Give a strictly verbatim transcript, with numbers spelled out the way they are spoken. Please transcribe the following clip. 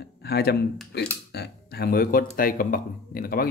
hai trăm. Đấy, hàng mới có tay cầm bọc nên là các bác.